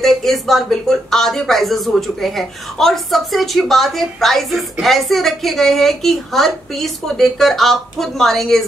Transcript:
इस बार बिल्कुल आधे प्राइजेस हो चुके हैं। और सबसे अच्छी बात है, प्राइजेस ऐसे रखे गए हैं कि हर पीस को देखकर आप खुद मानेंगे इस।